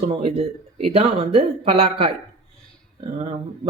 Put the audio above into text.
இதான் வந்து பலாக்காய்.